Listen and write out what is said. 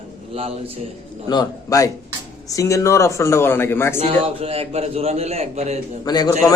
লাল হচ্ছে নর। নর। ভাই, সিঙ্গেল নর অপশনটা বলা নাকি মাক্সি? না, একবারে জোড়া নিলে একবারে মানে একবার।